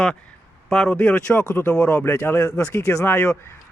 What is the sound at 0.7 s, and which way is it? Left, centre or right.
Speech, centre.